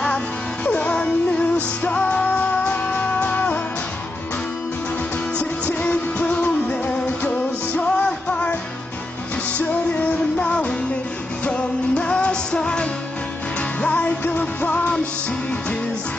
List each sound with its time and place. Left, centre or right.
0.7 s music: centre
5.4 s music: left
9.6 s music: left
13.6 s music: left